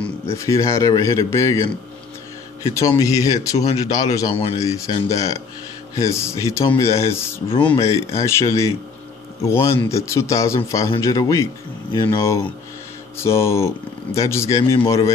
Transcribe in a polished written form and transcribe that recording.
If he had ever hit it big, and he told me he hit $200 on one of these, and that he told me that his roommate actually won the 2,500 a week, you know. So that just gave me motivation.